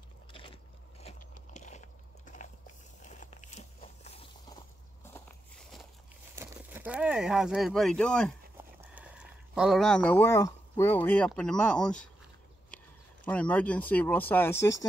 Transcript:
Hey, how's everybody doing? All around the world, we're over here up in the mountains for emergency roadside assistance.